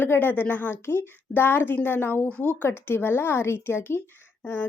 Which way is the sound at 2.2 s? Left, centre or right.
Left.